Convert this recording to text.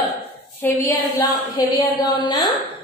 హెవియర్గా ఉన్న.